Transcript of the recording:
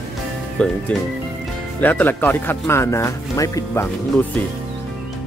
สวยจริงๆ แล้วแต่ละกอที่คัดมานะ ไม่ผิดหวังดูสิ